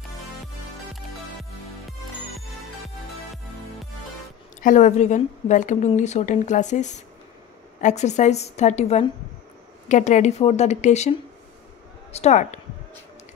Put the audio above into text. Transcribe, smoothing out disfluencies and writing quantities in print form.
Hello everyone, welcome to English Shorthand classes. Exercise 31. Get ready for the dictation. Start.